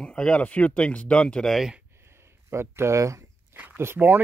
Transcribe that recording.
I got a few things done today, but this morning.